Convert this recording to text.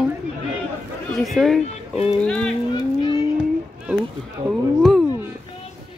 Is he through? Oh. Oh. Oh.